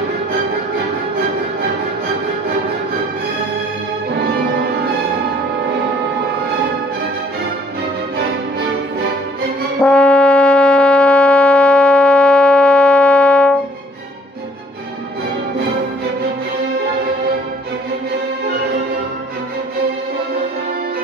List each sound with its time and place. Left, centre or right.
9.8 s music: centre